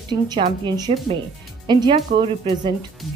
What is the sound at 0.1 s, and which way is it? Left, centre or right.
Speech, centre.